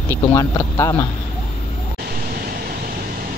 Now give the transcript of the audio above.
Tikungan pertama.